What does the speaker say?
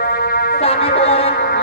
ᱥᱟᱢᱱᱮ ᱴᱚᱞᱟ ᱨᱮᱱ।